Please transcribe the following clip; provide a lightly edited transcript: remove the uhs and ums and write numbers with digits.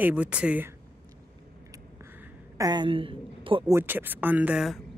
Able to put wood chips on the